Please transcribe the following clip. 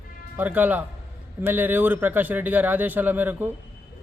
Parakala MLA Revuri Prakash Reddy గారి ఆదేశాల మేరకు.